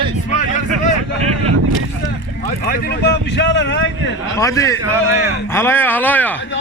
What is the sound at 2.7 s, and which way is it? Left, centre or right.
Speech, left.